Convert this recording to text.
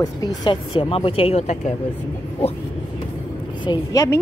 Ось 57, мабуть, я його таке візьму. О, це я мені.